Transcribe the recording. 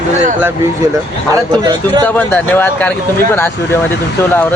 तुझं 1 लाख व्ह्यूज गेलं. अरे, तुमचा पण धन्यवाद, कारण की तुम्ही पण आज व्हिडिओमध्ये तुमच्या.